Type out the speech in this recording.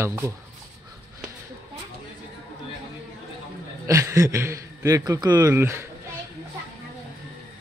हमको। त्यो कुकुर।